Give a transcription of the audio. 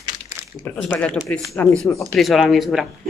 Ho sbagliato, ho preso la misura.